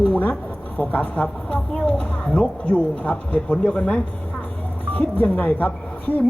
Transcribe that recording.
นะโฟกัสครับ นกยูงค่ะ นกยูงครับเหตุผลเดียวกันไหม ค่ะ คิดยังไงครับที่